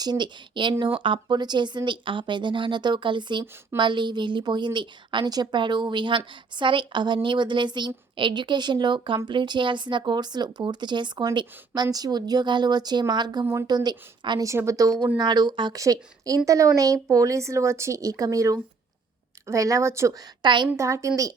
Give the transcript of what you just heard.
ఎన్నో అప్పులు చేసింది. ఆ పెదనాన్నతో కలిసి మళ్ళీ వెళ్ళిపోయింది అని చెప్పాడు విహాన్. సరే, అవన్నీ వదిలేసి ఎడ్యుకేషన్లో కంప్లీట్ చేయాల్సిన కోర్సులు పూర్తి చేసుకోండి, మంచి ఉద్యోగాలు వచ్చే మార్గం ఉంటుంది అని చెబుతూ ఉన్నాడు అక్షయ్. ఇంతలోనే పోలీసులు వచ్చి ఇక మీరు వెళ్ళవచ్చు, టైం దాటింది.